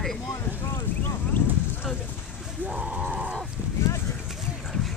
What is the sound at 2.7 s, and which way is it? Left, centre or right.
Livestock, right.